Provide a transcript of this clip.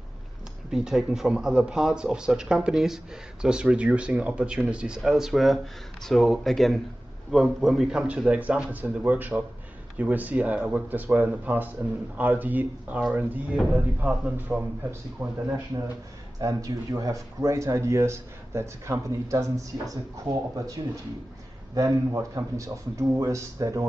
Be taken from other parts of such companies, thus reducing opportunities elsewhere. So again, when we come to the examples in the workshop, you will see I worked as well in the past in R&D department from PepsiCo International, and you have great ideas that the company doesn't see as a core opportunity. Then what companies often do is they don't